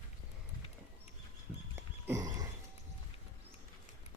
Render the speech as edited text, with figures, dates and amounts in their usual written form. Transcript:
(no speech)